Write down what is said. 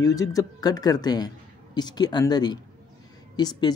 Music जब cut करते हैं इसके अंदर ही इस पेज।